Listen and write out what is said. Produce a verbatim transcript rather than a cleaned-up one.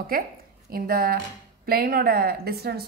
Okay, இந்த பிளெயினோட distance.